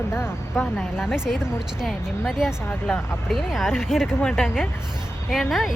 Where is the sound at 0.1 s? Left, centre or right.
Left.